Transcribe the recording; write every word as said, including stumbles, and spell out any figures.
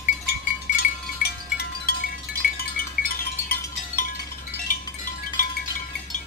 (no speech)